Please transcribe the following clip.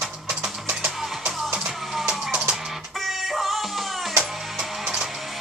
He left us all behind.